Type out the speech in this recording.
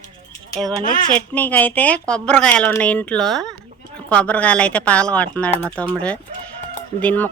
ఇదిగోండి చట్నీకి అయితే కొబ్బరికాయలు ఉన్నాయి ఇంట్లో. కొబ్బరికాయలు అయితే పగల కొడుతున్నాడు మా తమ్ముడు. దీన్ని.